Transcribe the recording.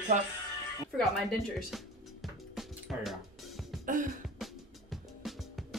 Cup. Forgot my dentures. Oh yeah.